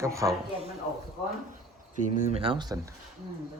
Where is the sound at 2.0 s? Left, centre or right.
Centre.